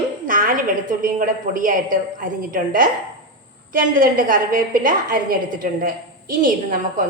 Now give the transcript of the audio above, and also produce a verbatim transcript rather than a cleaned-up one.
നാല് വെളുത്തുള്ളിയും കൂടെ പൊടിയായിട്ട് അരിഞ്ഞിട്ടുണ്ട്. രണ്ട് തണ്ട് കറിവേപ്പില അരിഞ്ഞെടുത്തിട്ടുണ്ട്. ഇനി ഇത് നമുക്ക്.